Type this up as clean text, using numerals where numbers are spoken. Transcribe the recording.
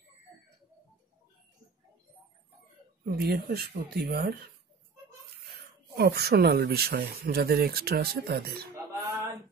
বৃহস্পতিবার অপশনাল বিষয়, যাদের এক্সট্রা আছে তাদের।